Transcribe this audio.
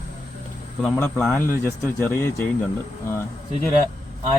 അപ്പോൾ നമ്മുടെ പ്ലാനിൽ ജസ്റ്റ് ഒരു ചെറിയ ചേഞ്ച് ഉണ്ട്. ചേച്ചി, ഒരു